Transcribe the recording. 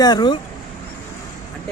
గారు.